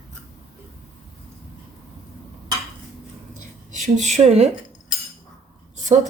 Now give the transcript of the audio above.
Şimdi şöyle salata.